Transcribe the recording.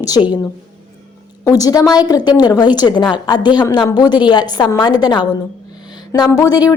ചെയ്യുന്നു. ഉചിതമായ കൃത്യം നിർവഹിച്ചതിനാൽ അദ്ദേഹം നമ്പൂതിരിയാൽ സമ്മാനിതനാവുന്നു. നമ്പൂതിരിയുടെ